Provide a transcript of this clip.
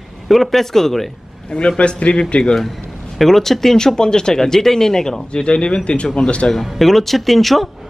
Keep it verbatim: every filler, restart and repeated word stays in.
এগুলো প্রাইস কত করে? এগুলো price three fifty করে। এগুলো হচ্ছে তিনশো পঞ্চাশ টাকা, যেটাই নেই না কেন, যেটাই নেবেন তিনশো পঞ্চাশ টাকা। এগুলো হচ্ছে তিনশো।